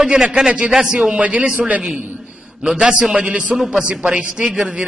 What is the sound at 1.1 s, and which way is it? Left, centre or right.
Speech, right.